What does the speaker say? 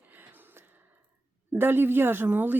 Далі в'яжемо.